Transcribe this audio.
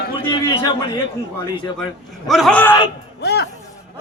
કુળદેવી છે, પણ એક હું વાળી છે ભાઈ.